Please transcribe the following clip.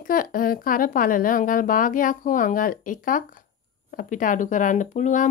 කර පළල අඟල් භාගයක් හෝ අඟල් එකක් අපිට අඩු කරන්න පුළුවන්.